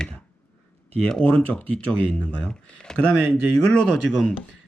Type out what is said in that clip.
뒤에 오른쪽 뒤쪽에 있는 거요. 그 다음에 이제 이걸로도 지금